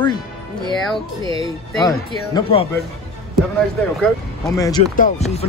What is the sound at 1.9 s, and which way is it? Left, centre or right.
Speech, centre.